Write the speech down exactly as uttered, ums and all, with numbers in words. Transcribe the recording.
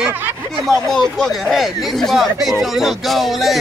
Get my motherfucking hat, nigga. My bitch on little gold ass.